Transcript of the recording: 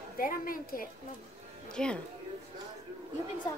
Veramente, no. Yeah. Io pensavo.